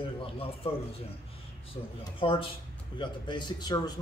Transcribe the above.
A lot of photos in it. So we got parts, we got the basic service.